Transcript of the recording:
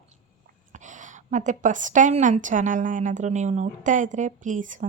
ಮತ್ತು first time ನನ್ನ ಚಾನಲ್ನ ಏನಾದರೂ ನೀವು ನೋಡ್ತಾ ಇದ್ದರೆ ಪ್ಲೀಸ್.